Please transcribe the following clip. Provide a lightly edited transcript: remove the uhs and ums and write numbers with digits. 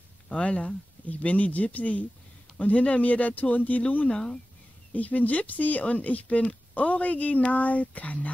Hola, ich bin die Gypsy und hinter mir da turnt die Luna. Ich bin Gypsy und ich bin original.